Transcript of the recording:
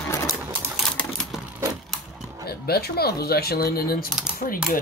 Betromoth was actually landing in some pretty good